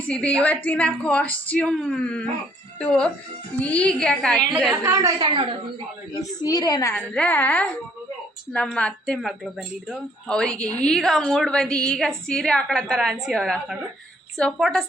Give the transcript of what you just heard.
ಇದು ಇವತ್ತಿನ costume to. ಈಗ ಯಾಕೆ ಹಾಕಿರೋದು ಈ ಸೀರೆನ ಅಂದರೆ, ನಮ್ಮ ಅತ್ತೆ ಮಗಳು ಬಂದಿದ್ರು. ಅವರಿಗೆ ಈಗ ಮೂಡ್ ಬಂದು ಈಗ ಸೀರೆ ಹಾಕೊಳ್ಳೋ ಥರ ಅನ್ಸಿ ಅವ್ರು ಹಾಕೊಂಡ್ರು. So photos.